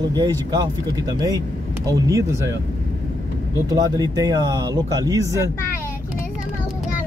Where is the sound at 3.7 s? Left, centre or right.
Centre.